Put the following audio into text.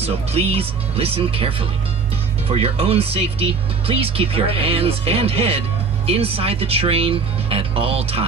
So please listen carefully. For your own safety, please keep your hands and head inside the train at all times.